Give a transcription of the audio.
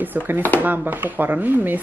So kani salaam baa ku qoran.